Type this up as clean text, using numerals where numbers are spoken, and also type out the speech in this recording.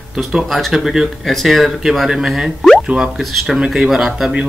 दोस्तों आज का वीडियो एक ऐसे एरर के बारे में है जो आपके सिस्टम में कई बार आता भी हो।